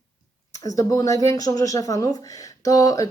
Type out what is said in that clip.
Zdobył największą rzeszę fanów. To